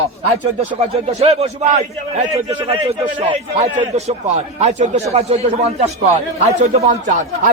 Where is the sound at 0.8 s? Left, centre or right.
Right.